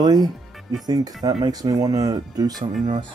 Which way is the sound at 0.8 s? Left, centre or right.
Centre.